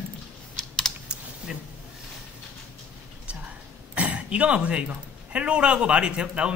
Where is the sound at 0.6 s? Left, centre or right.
Centre.